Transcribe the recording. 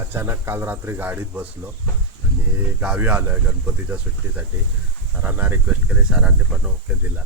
अचानक काल रात्री गाडीत बसलो आणि गावी आलो आहे गणपतीच्या सुट्टीसाठी. सरांना रिक्वेस्ट केली, सरांनी पण ओके दिला.